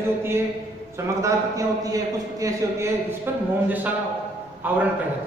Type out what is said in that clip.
होती है, चमकदार पत्तियां होती है, कुछ पत्तियां ऐसी होती है जिस पर मोम जैसा आवरण पाया जाता है।